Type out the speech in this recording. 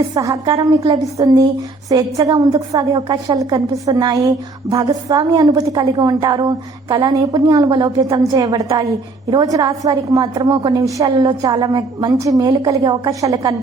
సహకారం మీకు లభిస్తుంది. స్వేచ్ఛగా ముందుకు సాగే అవకాశాలు కనిపిస్తున్నాయి. భాగస్వామి అనుభూతి కలిగి ఉంటారు. కళా నైపుణ్యాలు బలోపేతం చేయబడతాయి. ఈరోజు రాశి వారికి మాత్రము కొన్ని విషయాలలో చాలా మంచి మేలు కలిగే అవకాశాలు.